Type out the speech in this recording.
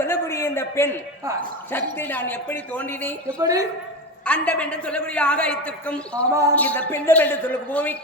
சொல்லக்கூடிய இந்த பெண் சக்தி நான் எப்படி தோன்றினேன்? எப்படி? அண்டம் என்று சொல்லக்கூடிய ஆகாயத்துக்கும் இந்த பிண்டம் என்று சொல்லும் பூமி.